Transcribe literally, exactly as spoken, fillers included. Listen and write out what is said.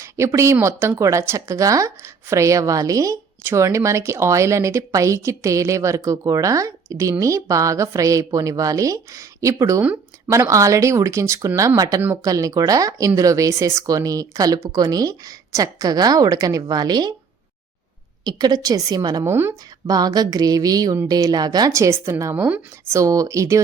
ఇప్పుడు ఈ మొత్తం కూడా చక్కగా ఫ్రై అవ్వాలి. చూడండి, మనకి ఆయిల్ అనేది పైకి తేలే వరకు కూడా దీన్ని బాగా ఫ్రై అయిపోనివ్వాలి. ఇప్పుడు మనం ఆల్రెడీ ఉడికించుకున్న మటన్ ముక్కల్ని కూడా ఇందులో వేసేసుకొని కలుపుకొని చక్కగా ఉడకనివ్వాలి. ఇక్కడ వచ్చేసి మనము బాగా గ్రేవీ ఉండేలాగా చేస్తున్నాము. సో ఇది.